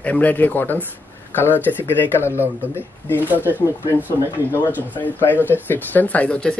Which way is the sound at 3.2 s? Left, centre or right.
Right.